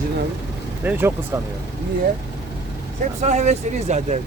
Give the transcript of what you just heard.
Beni çok kıskanıyor. Niye? Hep sana hevesleniyor zaten.